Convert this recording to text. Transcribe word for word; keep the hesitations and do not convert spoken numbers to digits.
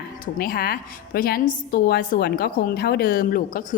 ถูกไหมคะ เพราะฉะนั้นตัวส่วนก็คงเท่าเดิมลูกก็คือ